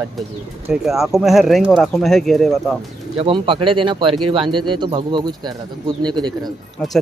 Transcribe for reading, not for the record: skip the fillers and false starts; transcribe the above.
बजे। ठीक है, आंखों में है रिंग और आंखों में है घेरे, बताओ। जब हम पकड़े थे ना, परगिर बांधे थे तो भगू भगूच कर रहा था, कूदने को देख रहा था। अच्छा।